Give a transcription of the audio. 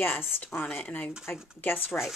Guessed on it, and I guessed right.